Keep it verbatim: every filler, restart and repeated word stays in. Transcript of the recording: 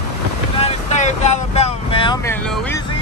United States, Alabama, man. I'm in Louisiana.